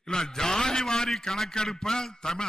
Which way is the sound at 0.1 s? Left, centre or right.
Centre.